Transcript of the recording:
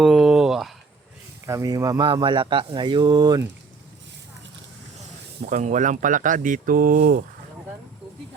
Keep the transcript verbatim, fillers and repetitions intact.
Kami mamamalaka ngayon. Mukhang walang palaka dito.